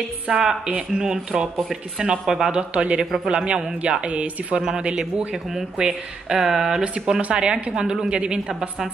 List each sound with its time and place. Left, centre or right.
0.3 s a woman's voice: centre
2.5 s a woman's voice: right
4.6 s a woman's voice: centre
5.3 s speech: centre
7.2 s speech: right
7.7 s a woman's voice: centre